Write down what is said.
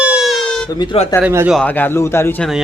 તો મિત્રો, અત્યારે મેં જો આ ગાદલું ઉતાર્યું છે ને.